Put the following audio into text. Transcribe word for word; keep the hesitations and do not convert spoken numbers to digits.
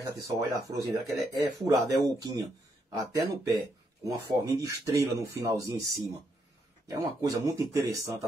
Atenção, olha a florzinha dela, que ela é, é furada, é oquinha, até no pé, com uma forminha de estrela no finalzinho em cima. É uma coisa muito interessante.